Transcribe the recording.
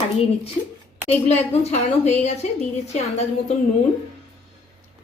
ছাড়িয়ে নিচ্ছি। এগুলো একদম ছাড়ানো হয়ে গেছে। দিয়ে দিচ্ছি আন্দাজ মতন নুন।